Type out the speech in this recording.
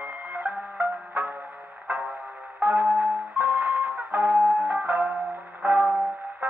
(no speech)